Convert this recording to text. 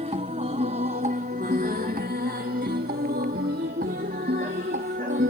มหาราชนะโพผู้ยิ่งใหญ่